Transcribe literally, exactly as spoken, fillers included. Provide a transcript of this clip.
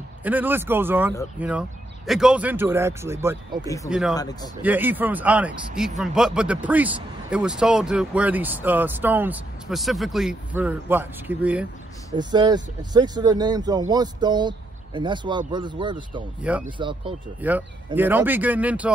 And then the list goes on, yep. You know. It goes into it actually, but okay. you know, Onyx. Okay. Yeah, Ephraim's onyx. Ephraim, but but the priest, it was told to wear these uh, stones specifically for, watch, keep reading. It says six of their names on one stone, and that's why our brothers wear the stones. Yep. This is our culture. Yep. And yeah, don't be getting into